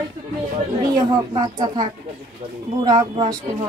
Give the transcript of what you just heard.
বিয়ে হোক, বাচ্চা থাক, বুড়া হোক, বয়স্ক হোক।